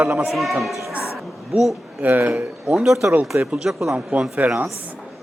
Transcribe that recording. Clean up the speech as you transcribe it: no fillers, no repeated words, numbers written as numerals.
Tasarlamasını tanıtacağız. Bu 14 Aralık'ta yapılacak olan konferans.